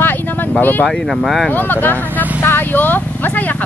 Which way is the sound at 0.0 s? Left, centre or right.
Left.